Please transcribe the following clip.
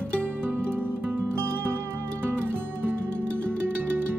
(no speech)